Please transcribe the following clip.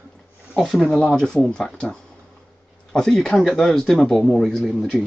Often in a larger form factor. I think you can get those dimmable more easily than the G